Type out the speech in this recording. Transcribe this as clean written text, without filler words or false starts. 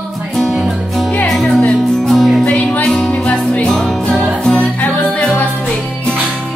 Yeah, I know them. They invited me last week. I was there last week.